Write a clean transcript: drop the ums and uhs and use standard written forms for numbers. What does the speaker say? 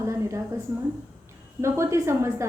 मला निरागस मन. नको ती समजदारी.